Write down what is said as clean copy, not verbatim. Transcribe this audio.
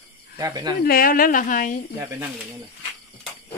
ย่าไปนั่ง แล้วละให้ ย่าไปนั่งอย่างนั้นน่ะ